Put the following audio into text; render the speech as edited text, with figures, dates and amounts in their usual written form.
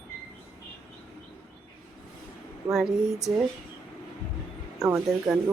আর এই যে আমাদের গান।